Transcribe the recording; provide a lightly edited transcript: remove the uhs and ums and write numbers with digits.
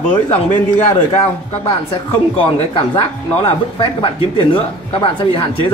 Với dòng main Giga đời cao, các bạn sẽ không còn cái cảm giác nó là vứt phét các bạn kiếm tiền nữa, các bạn sẽ bị hạn chế.